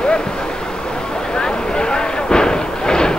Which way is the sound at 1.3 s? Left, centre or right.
Left.